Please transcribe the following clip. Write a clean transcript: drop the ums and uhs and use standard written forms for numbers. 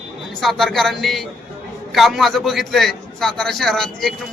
आणि सातारकरांनी काम माझं बघितलंय, सातारा शहरात एक नंबर.